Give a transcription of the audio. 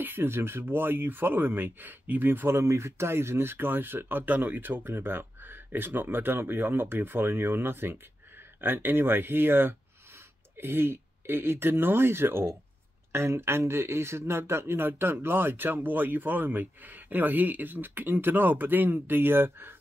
Questions him, says, "Why are you following me? You've been following me for days." And this guy said, "I don't know what you're talking about. It's not, I don't know, I'm not being following you or nothing." And anyway, he denies it all. And he said, "No, don't, you know, don't lie. Tell me, why are you following me?" Anyway, he is in denial. But then the